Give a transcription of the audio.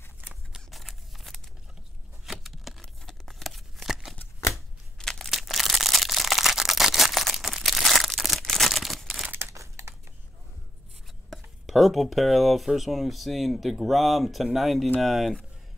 Purple parallel, first one we've seen. DeGrom to 99.